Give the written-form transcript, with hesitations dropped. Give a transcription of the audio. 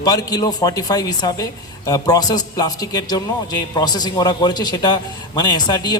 Per kilo 45 হিসাবে process প্লাস্টিকের জন্য যে প্রসেসিং ওরা করেছে সেটা মানে এসআরডিএ।